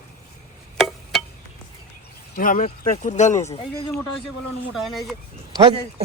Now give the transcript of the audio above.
হ্যাঁ, আমি একটা কুদ্দা নিয়েছি। এই যে মোটা হয়েছে বলো, মোটা হয় না এই যে। হয়।